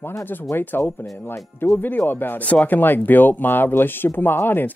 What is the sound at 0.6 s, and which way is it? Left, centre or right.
Speech, left.